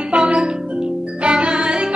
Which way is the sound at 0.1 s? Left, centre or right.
Right.